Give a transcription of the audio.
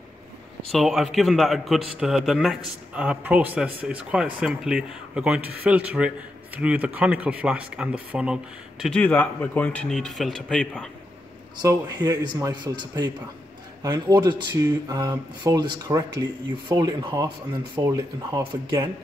So I've given that a good stir. The next process is quite simply, we're going to filter it through the conical flask and the funnel. To do that, we're going to need filter paper. So here is my filter paper. Now, in order to fold this correctly, you fold it in half and then fold it in half again.